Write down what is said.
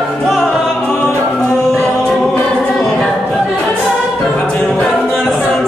Whoa, I've been waiting on the sun.